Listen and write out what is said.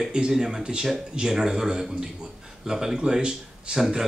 És ella mateixa generadora de contingut. La pel·lícula és centralitzada.